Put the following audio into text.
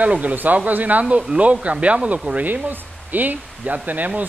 Lo que lo estaba ocasionando, lo cambiamos, lo corregimos y ya tenemos.